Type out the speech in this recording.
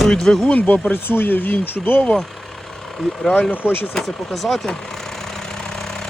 Двигун, бо працює він чудово і реально хочеться це показати.